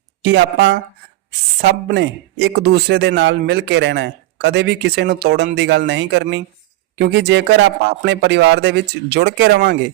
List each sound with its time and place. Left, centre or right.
0.3 s speech: right